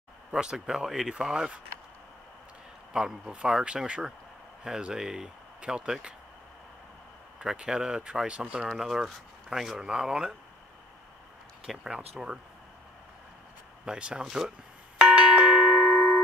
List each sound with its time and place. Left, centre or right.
0.3 s speech: centre
2.9 s speech: centre
7.4 s speech: centre
11.6 s speech: centre
13.8 s speech: centre
15.0 s doorbell: centre